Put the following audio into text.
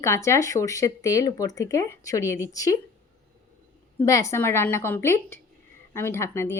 কাঁচা সর্ষের তেল উপর থেকে ছড়িয়ে দিচ্ছি। ব্যাস, আমার রান্না কমপ্লিট। আমি ঢাকনা দিয়ে।